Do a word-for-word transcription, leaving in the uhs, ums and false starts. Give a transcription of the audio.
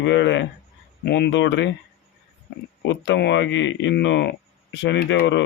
ವೇಳೆ ಮುಂದೂಡ್ರಿ. ಉತ್ತಮವಾಗಿ ಇನ್ನು ಶನಿದೇವರು.